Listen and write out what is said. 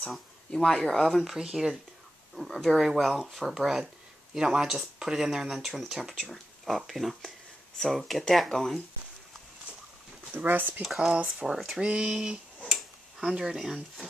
So you want your oven preheated very well for bread. You don't want to just put it in there and then turn the temperature up, you know. So get that going. The recipe calls for 350.